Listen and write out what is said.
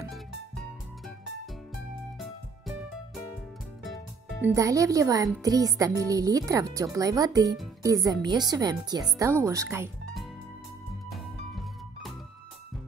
Далее вливаем 300 мл теплой воды и замешиваем тесто ложкой.